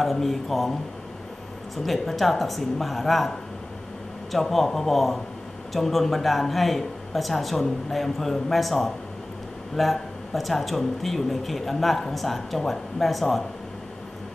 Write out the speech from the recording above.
ารมีของ สมเด็จพระเจ้าตากสินมหาราช เจ้าพ่อพระวอจงดลบันดาลให้ประชาชนในอำเภอแม่สอด และประชาชนที่อยู่ในเขตอำนาจของศาลจังหวัดแม่สอด